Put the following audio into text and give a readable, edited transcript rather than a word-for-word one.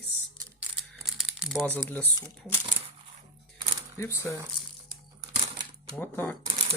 База для супу. І все. Отак.